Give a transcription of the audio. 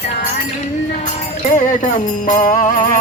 లేడమ్మా.